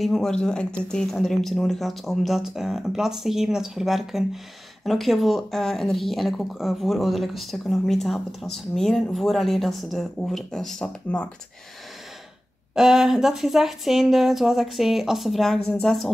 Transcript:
Waardoor ik de tijd en de ruimte nodig had om dat een plaats te geven, dat te verwerken. En ook heel veel energie eigenlijk ook voorouderlijke stukken nog mee te helpen transformeren, vooraleer dat ze de overstap maakt. Dat gezegd zijnde, zoals ik zei, als er vragen zijn, zet ze.